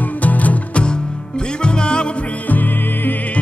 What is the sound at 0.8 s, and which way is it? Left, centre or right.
Music, left.